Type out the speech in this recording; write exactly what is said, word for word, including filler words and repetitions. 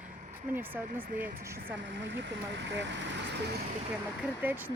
Мені все одно здається, що саме мої помилки стають такими критичними.